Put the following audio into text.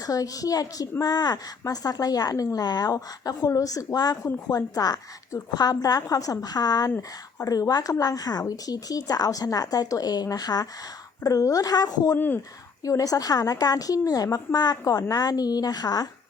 เคยเครียดคิดมากมาสักระยะหนึ่งแล้ว แล้วคุณรู้สึกว่าคุณควรจะหยุดความรักความสัมพันธ์ หรือว่ากำลังหาวิธีที่จะเอาชนะใจตัวเองนะคะ หรือถ้าคุณอยู่ในสถานการณ์ที่เหนื่อยมากๆก่อนหน้านี้นะคะ